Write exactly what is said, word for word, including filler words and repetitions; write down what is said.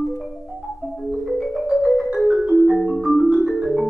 (no speech)